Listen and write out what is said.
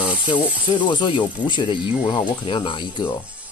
所以如果说有补血的遗物的话，我可能要拿一个哦。